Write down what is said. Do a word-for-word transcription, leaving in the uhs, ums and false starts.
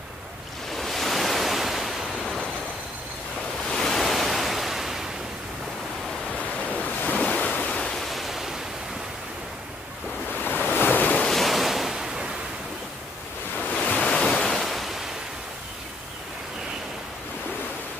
(no speech)